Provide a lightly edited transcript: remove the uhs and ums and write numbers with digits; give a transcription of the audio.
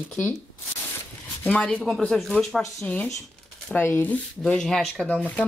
Mickey. O marido comprou essas duas pastinhas pra ele, R$ 2 cada uma também.